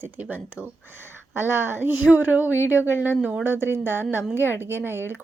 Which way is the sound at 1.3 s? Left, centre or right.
Right.